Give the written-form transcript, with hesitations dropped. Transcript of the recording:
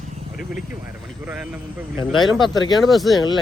അവർ വിളിക്കും, അരമണിക്കൂർ മുമ്പേ വിളിക്കും. എന്തായാലും 10:30-ക്കാണ് ബസ്. ഞങ്ങൾ.